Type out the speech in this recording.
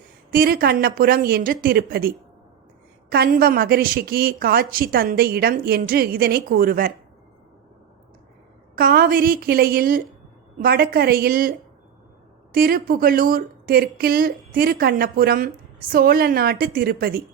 திருக்கண்ணபுரம் என்று திருப்பதி. கண்வ மகரிஷிக்கு காட்சி தந்த இடம் என்று இதனை கூறுவர். காவிரி கிளையில் வடகரையில் திருப்புகலூர், தெற்கில் திருக்கண்ணபுரம், சோழ நாட்டு திருப்பதி.